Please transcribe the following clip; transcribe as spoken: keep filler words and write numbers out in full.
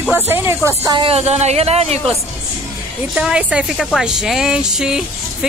Nicolas, hein, Nicolas? Tá andando aí, né, Nicolas? Então é isso aí, fica com a gente. Fica